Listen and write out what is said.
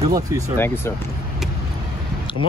Good luck to you, sir. Thank you, sir.